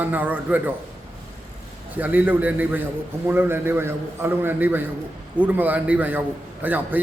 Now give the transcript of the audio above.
နာတော်အတွက်တော့ ဆရာလေးလို့လည်းနိဗ္ဗာန်ရောက်ဖို့ ဘုံဘုံလို့လည်းနိဗ္ဗာန်ရောက်ဖို့ အလုံးလည်းနိဗ္ဗာန်ရောက်ဖို့ ဘုဒ္ဓမသာနိဗ္ဗာန်ရောက်ဖို့ ဒါကြောင့်။